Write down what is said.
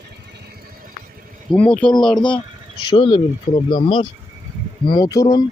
Bu motorlarda şöyle bir problem var. Motorun